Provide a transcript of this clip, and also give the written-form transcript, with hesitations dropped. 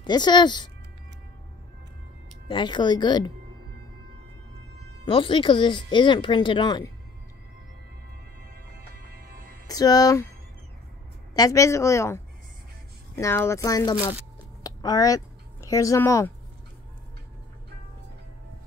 This is actually good. Mostly because this isn't printed on. So, that's basically all. Now, let's line them up. Alright, here's them all.